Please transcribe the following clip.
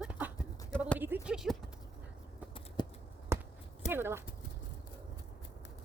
Треба було відійти чуть-чуть. Сильно дала.